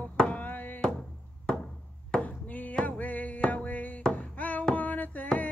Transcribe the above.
High. Yahweh, Yahweh, I wanna thank.